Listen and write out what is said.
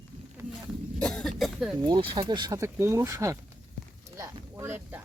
ওল শাকের সাথে কুমড়ো শাক। ওলেরটা।